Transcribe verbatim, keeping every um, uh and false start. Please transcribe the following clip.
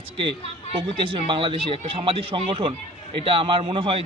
আজকে প্রকৃতি অ্যাসোসিয়েশন বাংলাদেশে একটা সামাজিক সংগঠন, এটা আমার মনে হয়।